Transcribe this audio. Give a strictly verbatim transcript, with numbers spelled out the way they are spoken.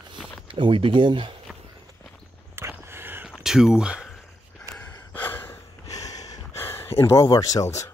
And we begin to involve ourselves.